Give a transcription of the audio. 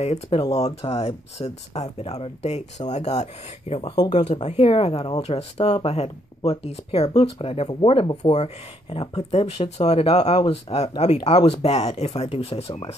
It's been a long time since I've been out on a date, so I got, you know, my homegirl did my hair, I got all dressed up, I had bought these pair of boots, but I never wore them before, and I put them shits on, and I mean, I was bad, if I do say so myself.